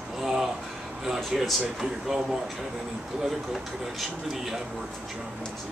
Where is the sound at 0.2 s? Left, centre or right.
Centre.